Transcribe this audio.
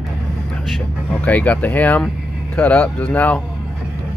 Oh shit. Okay, got the ham cut up just now.